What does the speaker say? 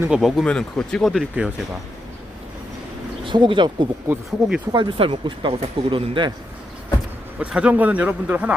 거 먹으면은 그거 찍어드릴게요, 제가. 소고기 잡고 먹고 소고기 소갈비살 먹고 싶다고 자꾸 그러는데, 자전거는 여러분들 하나.